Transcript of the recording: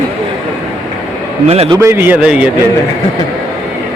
મને દુબઈની યાદ આવી ગઈ અત્યારે.